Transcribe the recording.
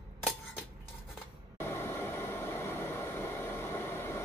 (no speech)